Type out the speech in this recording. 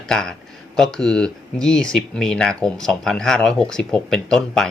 กาศก็คือ 20 มีนาคม 2566 เป็นต้นไป